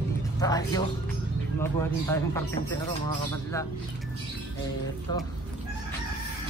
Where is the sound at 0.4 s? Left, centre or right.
Centre.